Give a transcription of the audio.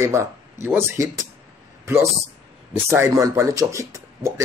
He was hit. Plus, the side man on the truck hit. But